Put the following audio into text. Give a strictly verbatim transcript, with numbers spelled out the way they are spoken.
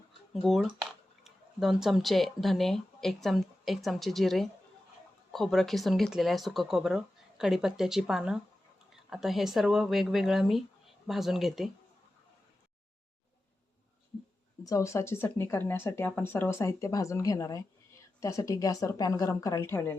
गूळ, दोन चमचे धने, एक चम एक चमचे जिरे, खोबरं खिसून घेतलेलं आहे, सुकं खोबरं, कढीपत्त्याची पानं. आता हे सर्व वेगवेगळं मी भाजून घेते. जवसाची चटणी करण्यासाठी आपण सर्व साहित्य भाजून घेणार आहे. त्यासाठी गॅसवर पॅन गरम करायला ठेवलेलं.